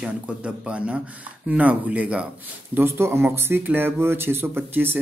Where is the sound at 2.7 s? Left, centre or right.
Right.